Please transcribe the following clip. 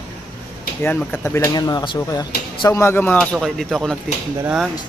Ayan, magkatabi lang yan mga kasuki ah. Sa umaga mga kasuki, dito ako nagtitinda ng isda.